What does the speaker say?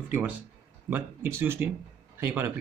50 watts, but it's used in high power applications.